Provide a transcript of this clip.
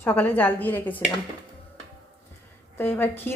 সকালে জাল দিয়ে রেখেছিলাম। তো এবার ক্ষীর।